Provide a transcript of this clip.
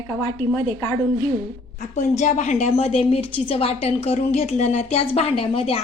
एका वाटीमध्ये काढून घेऊ. आपण ज्या भांड्यामध्ये मिरचीचं वाटण करून घेतलं ना, त्याच भांड्यामध्ये.